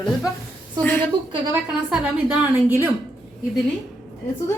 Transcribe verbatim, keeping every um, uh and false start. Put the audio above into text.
ഇതിപ്പോ സുധുവിന്റെ ബുക്കൊക്കെ വെക്കണ സ്ഥലം ഇതാണെങ്കിലും ഇതില് സുധു.